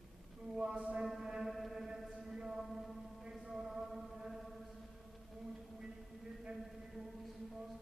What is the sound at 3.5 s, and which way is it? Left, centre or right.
Chant, centre.